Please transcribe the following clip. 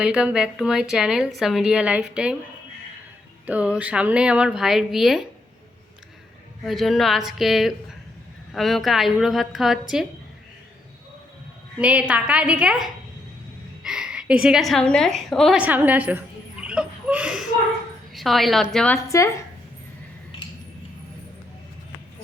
Welcome back to my channel Samiria life time. তো সামনেই আমার ভাইয়ের বিয়ে, ওই জন্য আজকে আমি ওকে আইবুড়ো ভাত খাওয়াচ্ছি। নে তাকা এদিকে, এসে সামনে আয়। ও সামনে আসো, সবাই লজ্জা পাচ্ছে।